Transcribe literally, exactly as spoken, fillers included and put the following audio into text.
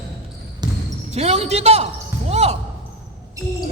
재영이 뛴다. 좋아.